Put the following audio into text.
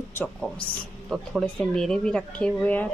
Chocos. तो थोड़े से मेरे भी रखे हुए हैं।